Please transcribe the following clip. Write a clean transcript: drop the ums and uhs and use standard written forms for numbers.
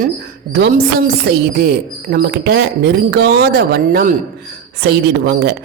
துவம்சம் செய்து நம்மக்கிட்ட நெருங்காத வண்ணம் செய்திடுவாங்க.